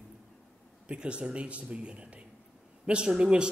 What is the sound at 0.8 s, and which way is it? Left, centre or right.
A man's voice, right.